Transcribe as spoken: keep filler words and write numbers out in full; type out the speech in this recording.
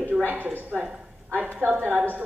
Directors, but I felt that I was